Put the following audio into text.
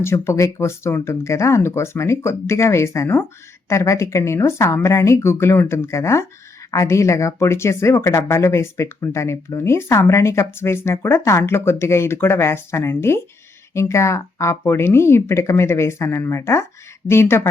కొంచెం పొగ ఎక్కువ వస్తూ ఉంటుంది కదా, అందుకోసమని కొద్దిగా వేసాను. తర్వాత ఇక్కడ నేను సాంబ్రాణి గుగ్గులు ఉంటుంది కదా, అది ఇలాగా పొడి చేసి ఒక డబ్బాలో వేసి పెట్టుకుంటాను ఎప్పుడూని. సాంబ్రాణి కప్స్ వేసినా కూడా దాంట్లో కొద్దిగా ఇది కూడా వేస్తానండి. ఇంకా ఆ పొడిని ఈ పిడక మీద వేసాను అనమాట. దీంతో.